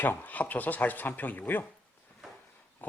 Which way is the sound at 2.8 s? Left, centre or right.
Left.